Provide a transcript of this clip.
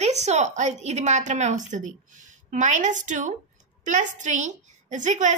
So ఇది మాత్రమే వస్తుంది. -2 plus 3 is equals.